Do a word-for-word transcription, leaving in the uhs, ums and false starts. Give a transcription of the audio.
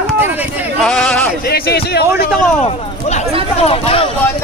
Ah, Sige, sige, sige. Ulit ako. Ulit ako.